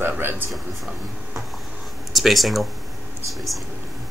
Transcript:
That red's coming from? Space angle. Space angle.